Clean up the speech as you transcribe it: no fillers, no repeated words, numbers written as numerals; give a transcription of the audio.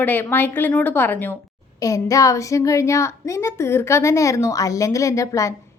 മൈക്കിളിനോട് പറഞ്ഞു. എന്റെ ആവശ്യം കഴിഞ്ഞാൽ നിന്നെ തീർക്കാൻ തന്നെയായിരുന്നു അല്ലെങ്കിൽ എന്റെ പ്ലാൻ.